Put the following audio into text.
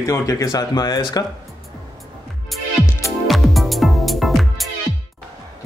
और क्या क्या साथ में आया है इसका।